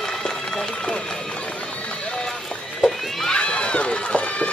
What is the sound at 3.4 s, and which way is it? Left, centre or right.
Run, left.